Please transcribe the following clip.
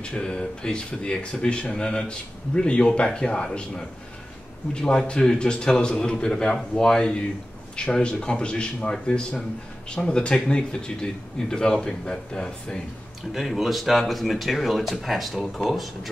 Piece for the exhibition, and it's really your backyard, isn't it? Would you like to just tell us a little bit about why you chose a composition like this and some of the technique that you did in developing that theme? Indeed. Well, let's start with the material. It's a pastel, of course, a